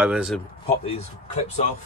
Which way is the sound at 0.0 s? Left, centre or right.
Centre.